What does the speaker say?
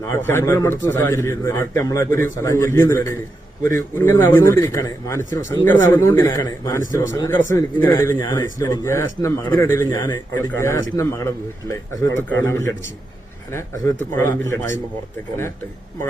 നാട്ടിൽ നമ്മളെ ഒരു ഒഴിഞ്ഞു നിൽക്കണേ, ഒരു ഇങ്ങനെ നടന്നുകൊണ്ടിരിക്കണേ, മാനസിക സംഘർഷം നടന്നുകൊണ്ടിരിക്കണേ, മാനസിക സംഘർഷം. ഇതിനിടയിൽ ഞാൻ ജ്യേഷ്ഠ മകളെ വീട്ടിലെ അസുഖത്ത് കാണാൻ വേണ്ടി അടിച്ച്, അങ്ങനെ അസുഖത്ത് കോളിംഗ് അമ്മായിമ്മ പുറത്തേക്ക് വന്നിട്ട്.